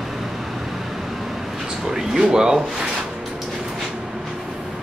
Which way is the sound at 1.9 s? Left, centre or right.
Centre.